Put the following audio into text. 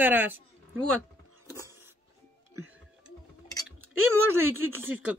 Раз. Вот. И можно идти чистить.